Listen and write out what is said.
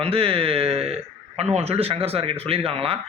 வந்து பண்ணுவோம்னு சொல்லிட்டு சங்கர் சார் கிட்ட சொல்லியிருக்காங்களாம்.